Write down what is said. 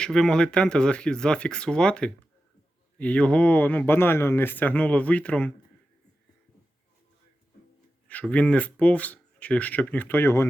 Щоб ви могли тент зафіксувати і його, ну, банально не стягнуло вітром, щоб він не сповз, чи щоб ніхто його